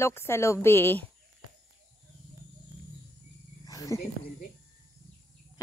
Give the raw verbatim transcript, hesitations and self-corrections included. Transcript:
Look sa lubi.